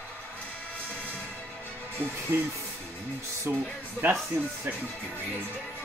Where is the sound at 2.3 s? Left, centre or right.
Right.